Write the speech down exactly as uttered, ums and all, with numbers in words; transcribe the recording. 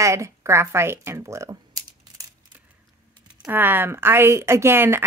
Red, graphite, and blue. Um, I, again,